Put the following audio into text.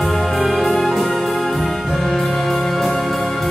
(no speech)